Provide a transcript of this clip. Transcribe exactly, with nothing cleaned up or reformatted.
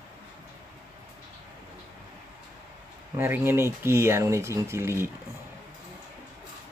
Mari ngene iki anune sing cilik.